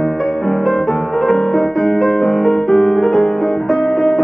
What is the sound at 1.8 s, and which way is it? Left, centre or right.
Music, centre.